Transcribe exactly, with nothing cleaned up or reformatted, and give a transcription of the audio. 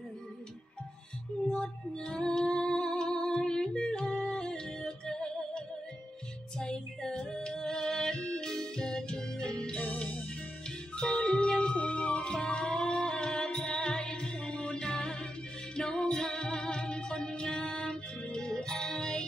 งดงามเหลือเกิน ใจเพลินเกินเอื้อนเอ่ย ต้นยังคู่ฟ้า ปลายังคู่น้ำน้องงามคนงามคู่อาย